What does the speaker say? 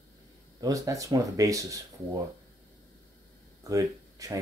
That's one of the bases for good Chinese.